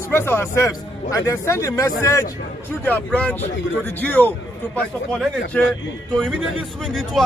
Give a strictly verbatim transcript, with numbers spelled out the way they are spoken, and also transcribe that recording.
Express ourselves and then send a message through their branch to the G O, to Pastor Paul Enenche, to immediately swing into.